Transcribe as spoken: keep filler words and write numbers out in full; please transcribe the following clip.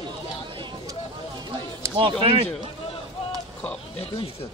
Come on, Femi. カーブで。